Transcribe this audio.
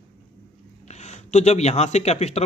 तो जब यहाँ से कैपेसिटर